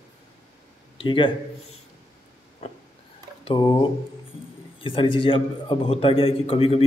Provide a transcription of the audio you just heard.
ठीक है। तो ये सारी चीज़ें अब होता क्या है कि कभी कभी।